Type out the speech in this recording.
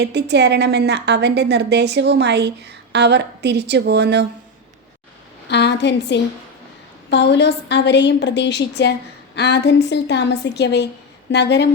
എത്തിച്ചേരണമെന്ന അവന്റെ നിർദ്ദേശവുമായി അവർ തിരിച്ചുപോന്നു. ആഥൻസിൽ. പൗലോസ് അവരെയും പ്രതീക്ഷിച്ച് ആഥൻസിൽ താമസിക്കവേ നഗരം.